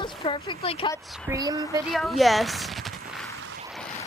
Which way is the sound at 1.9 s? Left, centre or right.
Centre.